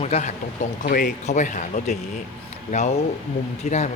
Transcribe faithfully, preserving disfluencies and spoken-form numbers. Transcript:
มันก็หันตรงๆเข้าไปเข้าไปหารถอย่างนี้ แล้วมุมที่ได้